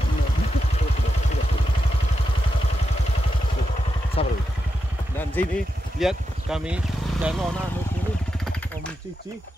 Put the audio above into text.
Sudah, sudah, sudah. Sabar. Dan sini lihat kami dan Ona anu sini, Om Cici.